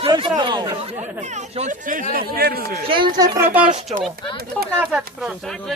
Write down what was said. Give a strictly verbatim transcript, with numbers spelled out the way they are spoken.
Ksiądz Krzysztof pierwszy. Księże proboszczu, pokazać proszę.